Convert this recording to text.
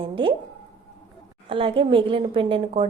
అలాగే మిగిలిన పిండిని కూడా.